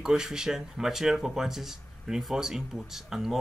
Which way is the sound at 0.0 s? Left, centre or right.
Centre.